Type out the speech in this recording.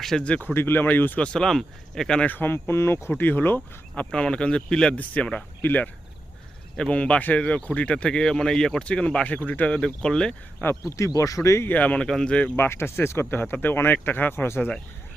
বাঁশের যে খুঁটিগুলো আমরা ইউজ করছিলাম, এখানে সম্পূর্ণ খুঁটি হলো আপনার মনে করেন যে পিলার দিচ্ছি আমরা, পিলার। এবং বাঁশের খুঁটিটা থেকে মানে ইয়ে করছি, কারণ বাঁশের খুঁটিটা করলে প্রতি বছরেই মনে করেন যে বাঁশটা চেঞ্জ করতে হয়, তাতে অনেক টাকা খরচ হয়ে যায়।